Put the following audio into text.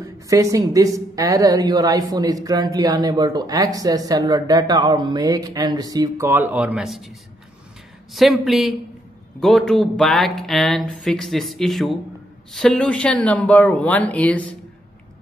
Facing this error, your iPhone is currently unable to access cellular data or make and receive call or messages. Simply go to back and fix this issue. Solution number one is